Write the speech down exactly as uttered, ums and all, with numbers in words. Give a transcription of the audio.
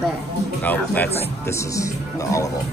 No, that's, this is the olive oil.